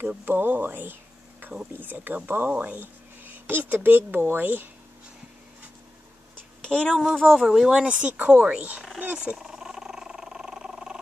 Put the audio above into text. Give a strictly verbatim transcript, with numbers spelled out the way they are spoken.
Good boy. Kobe's a good boy. He's the big boy. Kato, move over. We want to see Corey. This is.